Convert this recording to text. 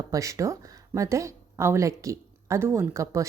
ಕಪ್ಪಷ್ಟು, ಮತ್ತು ಅವಲಕ್ಕಿ ಅದು 1 ಕಪ್ಪಷ್ಟು.